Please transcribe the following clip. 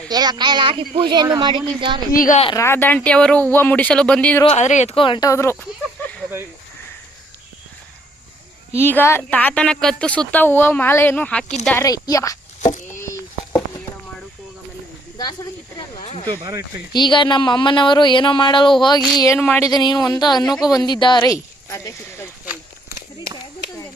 ಎಲ್ಲ ಕಾಯಲ್ಲಿ ಹಾಕಿ ಪೂಜೆಯನ್ನು ಮಾಡುತ್ತಿದ್ದಾರೆ. ಈಗ ರಾಧಾಂಟಿಯವರು ಹೂವು ಮುಡಿಸಲು ಬಂದಿದ್ರು, ಆದರೆ ಎತ್ಕೊ ಹೊಂಟೋದ್ರು. ಈಗ ತಾತನ ಕತ್ತು ಸುತ್ತ ಹೂವ ಮಾಲೆಯನ್ನು ಹಾಕಿದ್ದಾರೆ. ಯಬ್ಬ. ಈಗ ನಮ್ಮ ಅಮ್ಮನವರು ಏನೋ ಮಾಡಲು ಹೋಗಿ ಏನು ಮಾಡಿದೆ ನೀನು ಅಂತ ಅನ್ನೋಕೆ ಬಂದಿದ್ದಾರೆ.